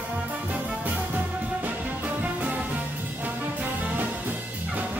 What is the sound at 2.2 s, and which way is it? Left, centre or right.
Music, right.